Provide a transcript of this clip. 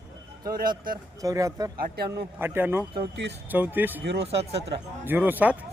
74. 74. 98. 98. 34. 34. 0717. 07.